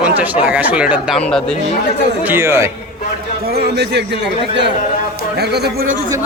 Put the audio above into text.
50 লাখ। আসলে এটার দামটা দেখি কি হয়।